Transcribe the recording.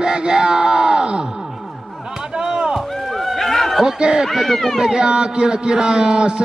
BGA. Oke, pendukung BGA kira-kira.